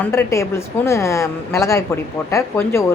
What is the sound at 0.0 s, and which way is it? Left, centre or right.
A woman's voice, centre.